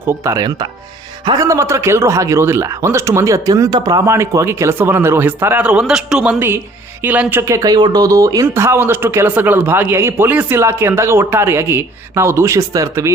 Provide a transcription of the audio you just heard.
ಹೋಗ್ತಾರೆ ಅಂತ. ಹಾಗಂದ ಮಾತ್ರ ಕೆಲವರು ಹಾಗಿರೋದಿಲ್ಲ. ಒಂದಷ್ಟು ಮಂದಿ ಅತ್ಯಂತ ಪ್ರಾಮಾಣಿಕವಾಗಿ ಕೆಲಸವನ್ನು ನಿರ್ವಹಿಸ್ತಾರೆ. ಆದರೆ ಒಂದಷ್ಟು ಮಂದಿ ಈ ಲಂಚಕ್ಕೆ ಕೈ ಒಡ್ಡೋದು, ಇಂತಹ ಒಂದಷ್ಟು ಕೆಲಸಗಳಲ್ಲಿ ಭಾಗಿಯಾಗಿ ಪೊಲೀಸ್ ಇಲಾಖೆ ಅಂದಾಗ ಒಟ್ಟಾರೆಯಾಗಿ ನಾವು ದೂಷಿಸ್ತಾ ಇರ್ತೀವಿ.